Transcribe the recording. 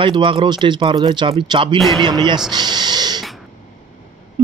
भाई दुआ करो स्टेज पार हो जाए। चाबी चाबी ले ली हमने, यस।